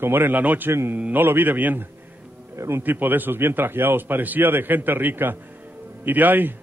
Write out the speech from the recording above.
Como era en la noche, no lo vi de bien. Era un tipo de esos bien trajeados, parecía de gente rica. Y de ahí.